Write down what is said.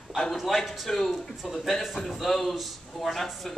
I would like to, for the benefit of those who are not familiar.